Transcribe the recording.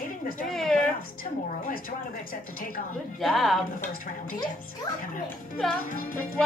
The start of the playoffs tomorrow as Toronto gets set to take on Good job. In the first round. Details coming up. Yeah, that's what.